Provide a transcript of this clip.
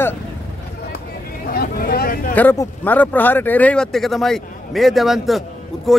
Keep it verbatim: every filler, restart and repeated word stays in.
කරපු මර ප්‍රහාරයට එරෙහිවත් එක තමයි මේ දැවැන්ත උද්ඝෝෂ.